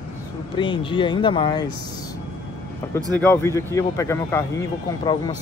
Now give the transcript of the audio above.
Surpreendi ainda mais. Para que eu desligar o vídeo aqui, eu vou pegar meu carrinho e vou comprar algumas